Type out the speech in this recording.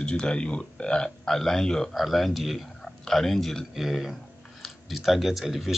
Do that, you arrange the target elevation.